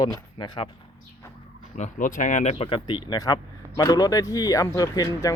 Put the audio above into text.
นนะครับ เนาะรถใช้งานได้ปกตินะครับ มาดูรถได้ที่อำเภอเพนจัง